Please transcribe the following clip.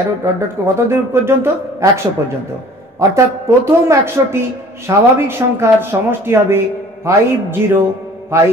Dot dot কত দূর পর্যন্ত? 100 পর্যন্ত। অর্থাৎ প্রথম 100টি স্বাভাবিক সংখ্যার সমষ্টি হবে 50।